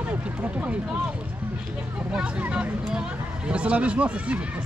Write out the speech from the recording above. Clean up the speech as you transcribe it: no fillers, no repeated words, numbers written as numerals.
Protocol e Informație. Trebuie să-l aveți noastră, sigur.